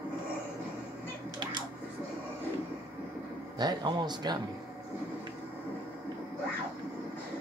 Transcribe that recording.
That almost got me.